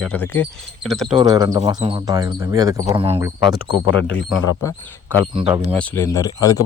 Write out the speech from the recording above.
கேட்டதுக்கு கிட்டத்தட்ட ஒரு 2 மாதம் மட்டும் ஆயிரும் தம்பி, அதுக்கப்புறம் நான் உங்களுக்கு பார்த்துட்டு கூப்பிட்றேன், ட்ரில் பண்ணுறப்ப கால் பண்ணுறேன் அப்படிங்கிற மாதிரி சொல்லியிருந்தார். அதுக்கப்புறம்.